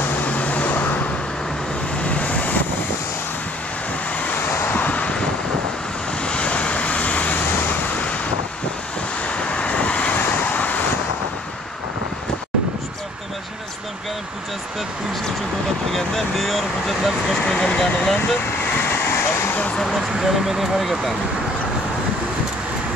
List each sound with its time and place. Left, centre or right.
0.2 s vehicle: left
2.0 s vehicle: left
4.7 s vehicle: left
6.2 s vehicle: left
9.3 s vehicle: left
15.9 s vehicle: centre
17.6 s vehicle: left
18.2 s vehicle: left
19.8 s vehicle: centre